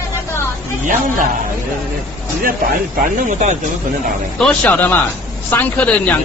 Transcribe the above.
一样的，你这板那么大，怎么可能打的？多小的嘛，3克的2。